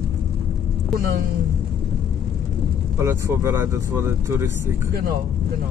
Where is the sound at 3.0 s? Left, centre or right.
Centre.